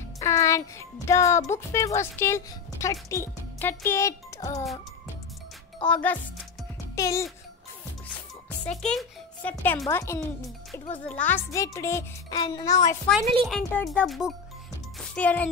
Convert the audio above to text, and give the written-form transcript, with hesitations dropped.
And the book fair was till 38th August till 2nd September, and it was the last day today. And now I finally entered the book fair and